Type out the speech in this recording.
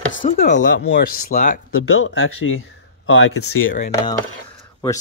It's still got a lot more slack. The belt actually, oh, I can see it right now. Where